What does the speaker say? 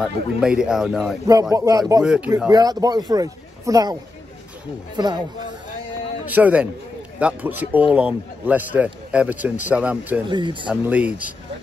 But we made it our night. We are at the bottom three for now. For now. So then, that puts it all on Leicester, Everton, Southampton, Leeds. And Leeds.